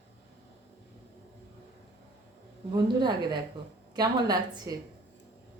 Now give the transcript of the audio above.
বন্ধুরা আগে দেখো কেমন লাগছে।